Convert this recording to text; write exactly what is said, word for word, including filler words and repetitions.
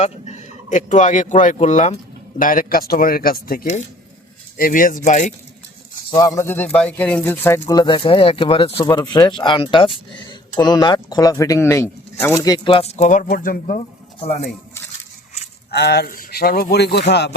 একটু আগে ক্রয় করলাম ডাইরেক্ট কাস্টমারের কাছ থেকে, ABS bike. তো আমরা যদি বাইকের ইঞ্জিন সাইডগুলো দেখাই, একেবারে super fresh, untouch, কোনো নাট খোলা ফিটিং নেই, এমনকি ক্লাচ কভার পর্যন্ত খোলা নেই। আর সর্বোপরি কথা।